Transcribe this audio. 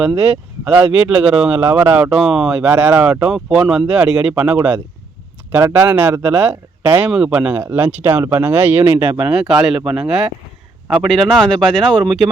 வந்து அதாவது வீட்டில் இருக்கிறவங்க லவர் ஆகட்டும் வேறு யாராகட்டும் ஃபோன் வந்து அடிக்கடி பண்ணக்கூடாது. கரெக்டான நேரத்தில் டைமுக்கு பண்ணுங்கள். லன்ச் டைமில் பண்ணுங்கள், ஈவினிங் டைம் பண்ணுங்கள், காலையில் பண்ணுங்கள். அப்படி இல்லைன்னா வந்து பார்த்தீங்கன்னா ஒரு முக்கியமான.